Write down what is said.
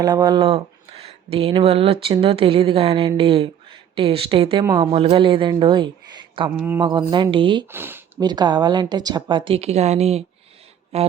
వల్ల దేనివల్ల వచ్చిందో తెలియదు కానండి, టేస్ట్ అయితే మామూలుగా లేదండి. ఓయ్, కమ్మగా ఉందండి. మీరు కావాలంటే చపాతీకి కానీ.